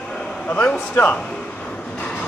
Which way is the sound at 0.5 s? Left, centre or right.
Left.